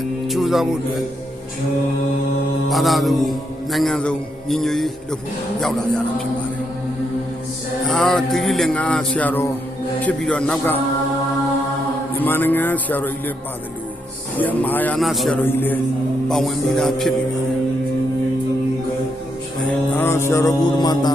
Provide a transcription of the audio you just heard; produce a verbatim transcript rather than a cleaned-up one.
ကြိုးစားဖို့အတွက်ဘာသာစုံနိုင်ငံစုံညီညွတ်ရေးလုပ်ဖို့ရောက်လာကြတာဖြစ်ပါတယ်။ဒါသီရိလင်္ကာဆရာတော်ဖြစ်ပြီးတော့နောက်ကမြန်မာနိုင်ငံဆရာတော်ကြီးလည်းပါတယ်လို့ဒီမဟာယာနဆရာတော်ကြီးလည်းပါဝင်ပြီးသားဖြစ်နေပါတယ်။အဲတော့ဆရာတော်ကုဓမ္မတာ။